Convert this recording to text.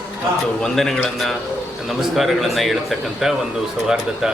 ಮತ್ತು ವಂದನೆಗಳನ್ನು, ನಮಸ್ಕಾರಗಳನ್ನು ಹೇಳ್ತಕ್ಕಂಥ ಒಂದು ಸೌಹಾರ್ದತಾ.